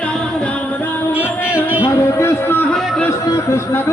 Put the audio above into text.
Ram Ram Ram Hare Hare. Hare Krishna Hare Krishna Krishna.